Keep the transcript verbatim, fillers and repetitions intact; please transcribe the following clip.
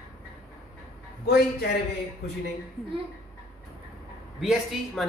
कोई चेहरे पे खुशी नहीं। B S T माने।